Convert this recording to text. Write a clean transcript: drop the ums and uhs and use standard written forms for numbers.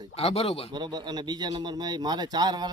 હા, બરોબર. બરોબર. અને બીજા નંબરમાં મારે 4 વર્ષ.